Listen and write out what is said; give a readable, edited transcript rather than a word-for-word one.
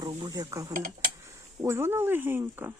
Пробую, яка вона. Ой, вона легенька.